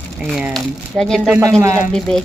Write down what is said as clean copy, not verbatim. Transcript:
Ayan. Ito Ganyan daw pag hindi naman. Nagbibig.